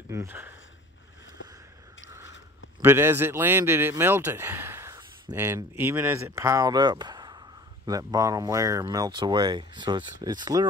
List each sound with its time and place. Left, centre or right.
0.1 s speech: centre
1.4 s a sound: left
2.8 s speech: centre